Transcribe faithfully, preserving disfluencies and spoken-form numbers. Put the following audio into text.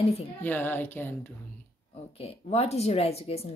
Anything? Yeah, I can do. Okay. What is your education?